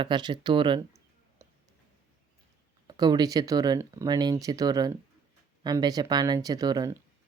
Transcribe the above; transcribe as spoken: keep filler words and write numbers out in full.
प्रकारचे तोरण, कवडीचे तोरण, मण्यांचे तोरण, आंब्याच्या पानांचे तोरण.